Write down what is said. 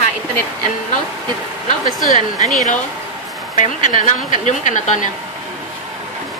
อินเทอร์เน็ตอันเราติดเราไปซื้ออันนี้เรา ไปมันกันนะนั่งมันกันอยุ่มกันนะตอนเนี้ย